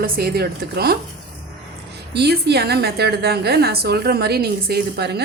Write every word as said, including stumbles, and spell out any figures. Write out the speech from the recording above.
செய்து எடுத்துக்கிறோம். ஈஸியான மெத்தடு தாங்க. நான் சொல்கிற மாதிரி நீங்கள் செய்து பாருங்கள்.